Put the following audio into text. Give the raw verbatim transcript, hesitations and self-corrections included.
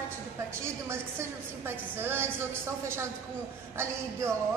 Do partido, mas que sejam simpatizantes ou que estão fechados com a linha ideológica.